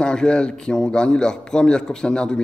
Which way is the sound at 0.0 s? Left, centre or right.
Centre.